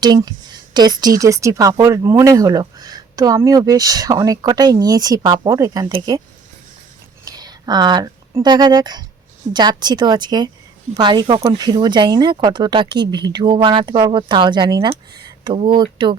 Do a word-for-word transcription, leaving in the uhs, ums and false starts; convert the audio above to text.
Tasty tasty পাঁপড় মনে হলো। তো আমিও বেশ অনেক কটাই নিয়েছি পাঁপড় এখান থেকে। আর দেখা যাক, যাচ্ছি তো আজকে, বাড়ি কখন ফিরবো জানি না, কতটা কি ভিডিও বানাতে পারবো তাও জানি না, তবুও একটু।